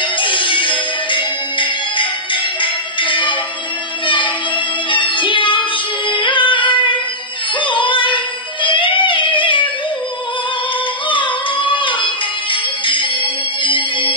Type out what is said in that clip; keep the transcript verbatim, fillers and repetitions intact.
叫十儿传。